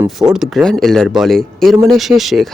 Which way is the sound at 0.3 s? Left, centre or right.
Centre.